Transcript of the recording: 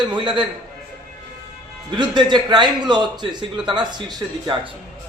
মহিলাদের বিরুদ্ধে যে ক্রাইমগুলো হচ্ছে সেগুলো তারা শীর্ষের দিকে আছে।